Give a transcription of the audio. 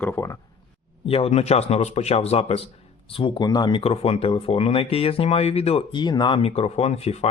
Мікрофона. Я одночасно розпочав запис звуку на мікрофон телефону, на який я знімаю відео, і на мікрофон Fifine.